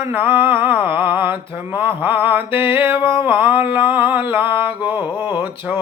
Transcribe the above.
નાથ મહાદેવ વાલા લાગો છો.